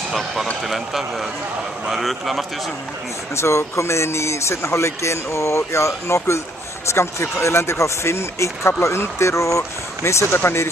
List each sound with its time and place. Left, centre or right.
0.1 s a man's voice: centre
3.3 s speech: left